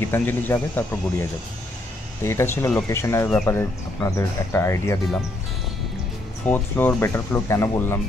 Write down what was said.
গীতাঞ্জলি যাবে, তারপর গড়িয়া যাবে। তো এটা ছিল লোকেশনের ব্যাপারে আপনাদের একটা আইডিয়া দিলাম। Fourth floor better floor কেন বললাম?